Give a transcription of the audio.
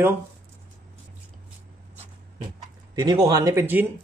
น้อง ทีนี้ก็หั่นให้เป็นชิ้น